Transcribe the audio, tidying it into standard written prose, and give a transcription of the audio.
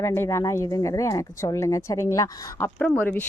வேண்டியதானா இதுங்கிறத எனக்கு சொல்லுங்கள், சரிங்களா? அப்புறம் ஒரு விஷயம்.